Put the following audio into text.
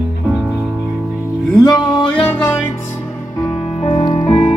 Lawyer right.